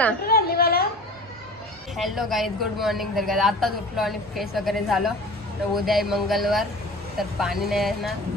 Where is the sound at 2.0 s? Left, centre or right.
Centre.